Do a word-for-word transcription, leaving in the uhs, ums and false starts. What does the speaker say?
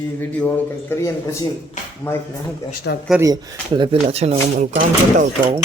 Video વાળું કંઈક કરીએ ને પછી માઇકને શું કે સ્ટાર્ટ કરીએ. એટલે પેલા છે ને અમારું કામ બતાવતો આવું.